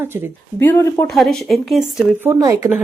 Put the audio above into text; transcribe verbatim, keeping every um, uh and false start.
Bureau report Harish, N K S T V four, Nayakanahalli.